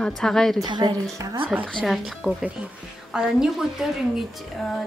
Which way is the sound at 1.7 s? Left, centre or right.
Centre.